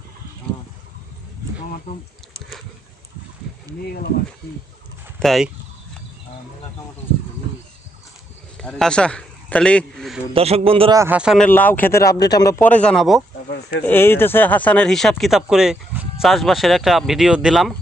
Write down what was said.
তাই। আচ্ছা, তাহলে দর্শক বন্ধুরা, হাসানের লাউ ক্ষেতের আপডেট আমরা পরে জানাবো। এই হইতেছে হাসানের হিসাব কিতাব করে চাষবাসের একটা ভিডিও দিলাম।